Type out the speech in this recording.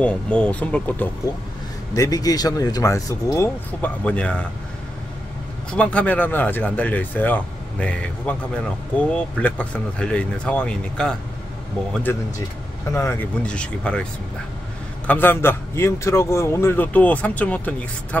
뭐 손볼 것도 없고, 내비게이션은 요즘 안 쓰고, 후방 카메라는 아직 안 달려 있어요. 네, 후방 카메라는 없고 블랙박스는 달려 있는 상황이니까 뭐 언제든지 편안하게 문의 주시기 바라겠습니다. 감사합니다. 이음트럭은 오늘도 또 3.5톤 익스타.